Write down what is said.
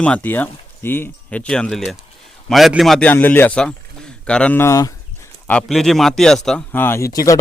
माती हा ही ह्याची आणलेली आहे, मळ्यातली माती आणलेली असा, कारण आपली जी माती असता हा ही चिकट.